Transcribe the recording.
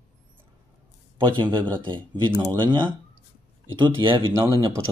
Потім вибрати відновлення. І тут є відновлення.